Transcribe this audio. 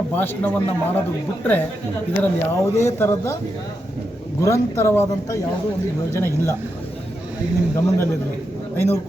ಭಾಷಣವನ್ನು ಮಾಡೋದು ಬಿಟ್ಟರೆ ಇದರಲ್ಲಿ ಯಾವುದೇ ಥರದ ಗುರಂತರವಾದಂಥ ಯಾವುದೋ ಒಂದು ಯೋಜನೆ ಇಲ್ಲ. ಇದು ನಿಮ್ಮ ಗಮನದಲ್ಲಿರಲಿ. 500.